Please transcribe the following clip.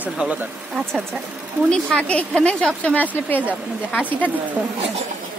হাওলাদার। আচ্ছা আচ্ছা, উনি থাকে এখানে, সবসময় আসলে পেয়ে যাবেন। যে হাসিটা দেখতে হবে।